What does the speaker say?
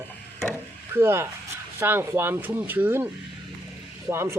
เพื่อสร้างความชุ่มชื้น ความ